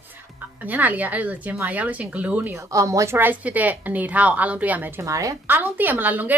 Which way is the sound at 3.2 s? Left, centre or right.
Right.